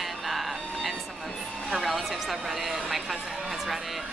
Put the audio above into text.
And some of her relatives have read it. My cousin has read it.